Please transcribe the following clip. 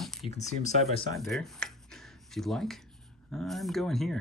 You can see them side by side there if you'd like. I'm going here.